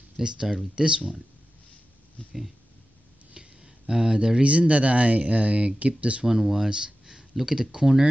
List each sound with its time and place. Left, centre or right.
0.2 s speech: centre
2.2 s speech: left
3.3 s speech: right
6.2 s speech: centre
6.7 s speech: centre